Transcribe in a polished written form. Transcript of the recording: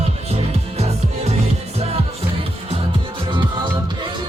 Очі, красиві, як завжди, а ти тримала.